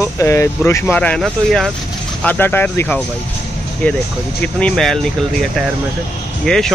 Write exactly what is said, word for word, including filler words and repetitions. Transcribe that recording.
Brush मारा है ना, तो ये आधा टायर दिखाओ भाई, ये देखो जी कितनी मैल निकल रही है टायर में से। ये।